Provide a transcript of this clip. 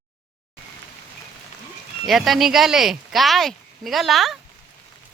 हे आता निघाले. काय निघाला?